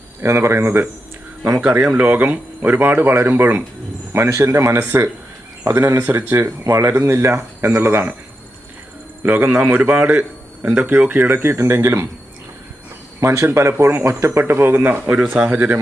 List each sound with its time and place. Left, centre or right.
0.2 s speech: right
1.6 s speech: centre
4.1 s speech: right
9.2 s a man's voice: right
13.1 s speech: right